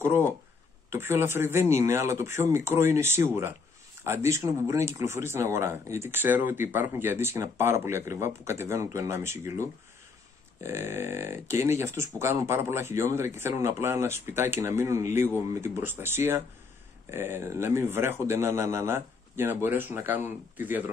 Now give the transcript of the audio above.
Το πιο ελαφρύ δεν είναι, αλλά το πιο μικρό είναι σίγουρα αντίσκηνο που μπορεί να κυκλοφορεί στην αγορά. Γιατί ξέρω ότι υπάρχουν και αντίσκηνα πάρα πολύ ακριβά που κατεβαίνουν το 1,5 κιλού και είναι για αυτούς που κάνουν πάρα πολλά χιλιόμετρα και θέλουν απλά ένα σπιτάκι να μείνουν λίγο με την προστασία, να μην βρέχονται, να, για να μπορέσουν να κάνουν τη διαδρομή.